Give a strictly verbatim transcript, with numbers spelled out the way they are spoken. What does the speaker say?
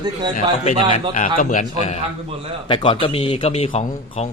ที่เคยไป ต้องเป็นอย่างนั้น ที่บ้รถ อ่าก็เหมือน ชนพังไปหมดแล้ว แต่ก่อนก็มีก็มีของของ